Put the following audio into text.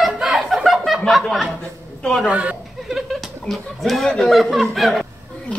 待って待って待って。絶対。